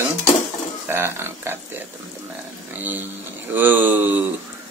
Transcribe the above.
Saya angkat ya teman-teman. Nih.